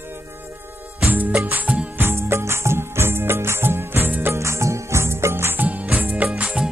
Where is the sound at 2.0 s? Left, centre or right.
Right.